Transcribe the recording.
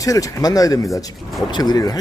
업체를 잘 만나야 됩니다. 업체 의뢰를 할.